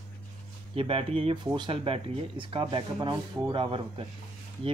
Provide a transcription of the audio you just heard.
ये बैटरी है, ये 4 सेल बैटरी है, इसका backup around 4 our होता है। ये।